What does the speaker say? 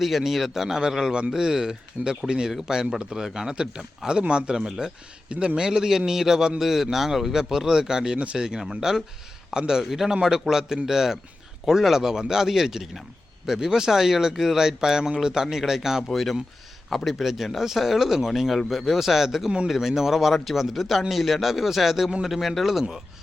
அதிக நீரைத்தான் அவர்கள் வந்து இந்த குடிநீருக்கு பயன்படுத்துறதுக்கான திட்டம். அது மாத்திரமில்லை, இந்த மேலதிக நீரை வந்து நாங்கள் இவை பெறுறதுக்காண்டி என்ன செய்யணும் என்றால் அந்த இரணைமடு குளத்தின் கொள்ளளவை வந்து அதிகரிச்சிருக்கணும். இப்போ விவசாயிகளுக்கு ரைட் பயமங்களுக்கு தண்ணி கிடைக்காம போயிடும், அப்படி பிரச்சனைண்டா எழுதுங்க. நீங்கள் விவசாயத்துக்கு முன்னுரிமை, இந்த முறை வறட்சி வந்துட்டு தண்ணி இல்லைண்டா விவசாயத்துக்கு முன்னுரிமை என்று எழுதுங்க.